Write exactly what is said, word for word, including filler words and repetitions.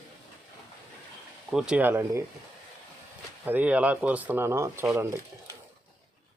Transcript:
కూర్చేయాలండి. అది ఎలా కూరుస్తున్నానో చూడండి.